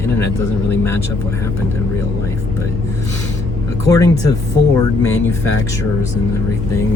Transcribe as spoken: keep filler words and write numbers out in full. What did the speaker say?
Internet doesn't really match up what happened in real life, but according to Ford manufacturers and everything,